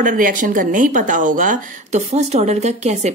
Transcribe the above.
Order reaction का नहीं पता होगा तो फर्स्ट ऑर्डर का कैसे।